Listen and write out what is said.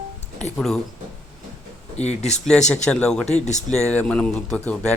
ఇప్పుడు ఈ డిస్ప్లే సెక్షన్లో ఒకటి డిస్ప్లే మనం.